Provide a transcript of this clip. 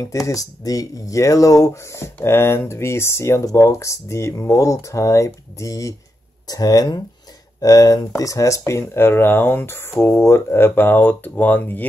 This is the yellow, and we see on the box the model type D10, and this has been around for about 1 year.